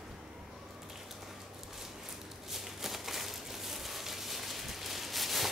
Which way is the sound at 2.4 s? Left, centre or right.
Centre.